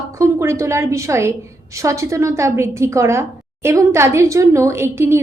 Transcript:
সক্ষম করে তোলার বিষয়ে সচেতনতা বৃদ্ধি করা এবং তাদের জন্য একটি।